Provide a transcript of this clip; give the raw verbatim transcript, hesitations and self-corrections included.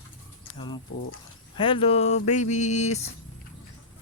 Ayan po. Hello, babies!